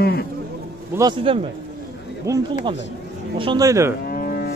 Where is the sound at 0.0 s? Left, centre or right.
Left.